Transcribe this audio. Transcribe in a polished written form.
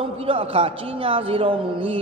ပြီးသောအခါ ကြေညာစေတော်မူမည်။